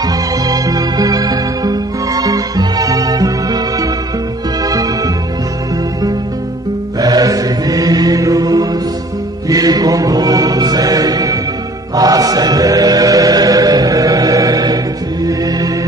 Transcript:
Pés divinos que conduzem a semente.